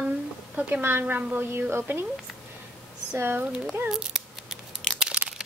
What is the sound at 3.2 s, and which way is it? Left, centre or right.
Speech, right.